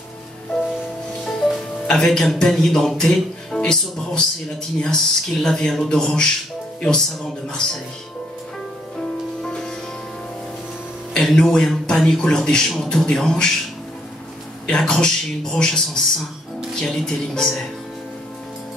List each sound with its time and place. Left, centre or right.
1.9 s speech: centre
8.9 s music: centre
11.1 s speech: centre
14.7 s speech: centre